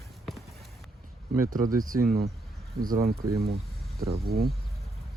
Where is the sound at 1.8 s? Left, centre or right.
Right.